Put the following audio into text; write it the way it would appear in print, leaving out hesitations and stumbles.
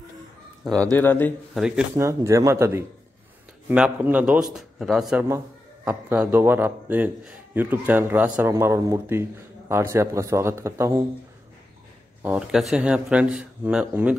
राधे राधे, हरे कृष्णा, जय माता दी। मैं आपका अपना दोस्त राज शर्मा आपका दोबारा अपने YouTube channel Raj Sharma marble मूर्ति आर्ट से आपका स्वागत करता हूं। और कैसे हैं आप फ्रेंड्स? मैं उम्मीद